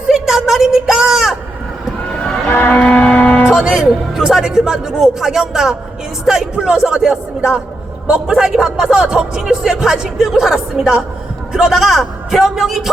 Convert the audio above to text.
수 있단 말입니까? 저는 교사를 그만두고 강연가, 인스타 인플루언서가 되었습니다. 먹고 살기 바빠서 정치 뉴스에 관심 끄고 살았습니다. 그러다가 계엄령이